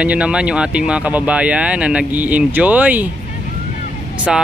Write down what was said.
Nyo naman yung ating mga kababayan na nag-i-enjoy sa